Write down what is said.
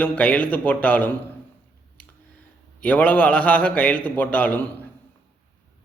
கையெழுத்து போட்டாலும், எவ்வளவு அழகாக கையெழுத்து போட்டாலும்.